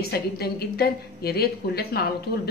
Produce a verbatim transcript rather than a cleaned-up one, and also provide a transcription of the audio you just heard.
جدا جدا، يا ريت كلتنا على طول.